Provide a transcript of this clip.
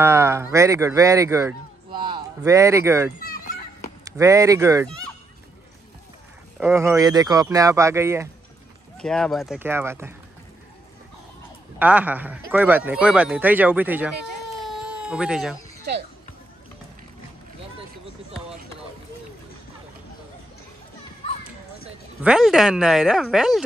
हाँ, very good, very good, very good, very good. ओहो, ये देखो अपने आप आ गई है। क्या बात है, क्या बात है। हाँ हाँ हाँ, कोई बात नहीं, कोई बात नहीं। થઈ જાઓ, ઊભી થઈ જાઓ, ઊભી થઈ જાઓ। Well done, Naira, well.